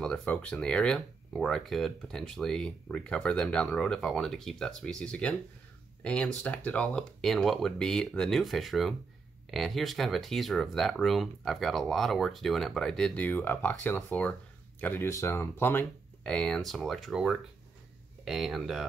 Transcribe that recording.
Other folks in the area where I could potentially recover them down the road if I wanted to keep that species again, and stacked it all up in what would be the new fish room. And here's kind of a teaser of that room. I've got a lot of work to do in it, but I did do epoxy on the floor, got to do some plumbing and some electrical work, and